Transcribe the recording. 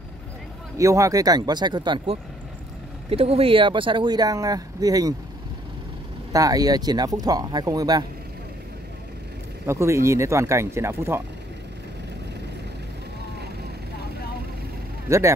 Yêu hoa cây cảnh bonsai toàn quốc. Kính thưa quý vị, Bonsai Đức Huy đang ghi hình tại triển lãm Phúc Thọ 2023. Và quý vị nhìn thấy toàn cảnh triển lãm Phúc Thọ rất đẹp.